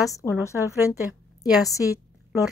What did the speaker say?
Unos al frente, y así.